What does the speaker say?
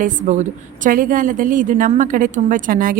ಬಳಸಬಹುದು. ಚಳಿಗಾಲದಲ್ಲಿ ಇದು ನಮ್ಮ ಕಡೆ ತುಂಬ ಚೆನ್ನಾಗಿ.